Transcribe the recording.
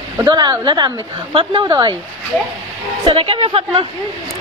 ودول أولاد عمتها فاطمة ودعاء. سنة كام يا فاطمة؟